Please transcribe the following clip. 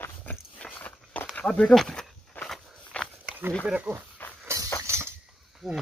आप बैठो, यहीं पे रखो।